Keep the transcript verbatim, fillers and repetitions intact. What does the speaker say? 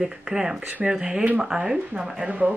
Dikke crème. Ik smeer het helemaal uit naar mijn elleboog.